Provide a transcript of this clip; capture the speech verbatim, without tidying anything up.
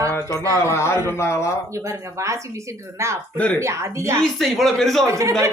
சொன்னாங்களாம், யாரு சொன்னாங்களாம்? இங்க பாருங்க, வாஷிங் மிஷின் இருந்தா அப்படி இப்படி அதிக மீசை இவ்வளவு பெருசா வச்சிருந்தாங்க.